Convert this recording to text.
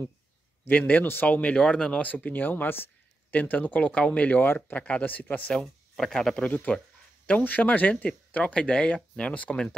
vendendo só o melhor na nossa opinião, mas tentando colocar o melhor para cada situação, para cada produtor. Então chama a gente, troca ideia, né, nos comentários.